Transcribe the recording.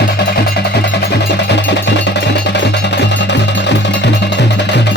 (no speech)